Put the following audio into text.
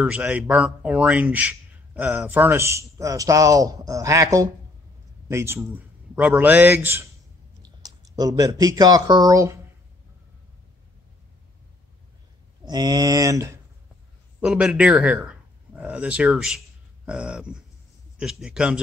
Here's a burnt orange furnace style hackle. Need some rubber legs, a little bit of peacock herl, and a little bit of deer hair. This here's just, it comes